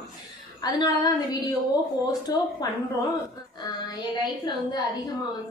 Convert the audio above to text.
அதனால தான் அந்த வீடியோவோ போஸ்ட்டோ பண்ணுறோம். என் லைஃப்பில் வந்து அதிகமாக வந்து.